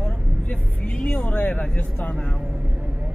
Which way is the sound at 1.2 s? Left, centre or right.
Left.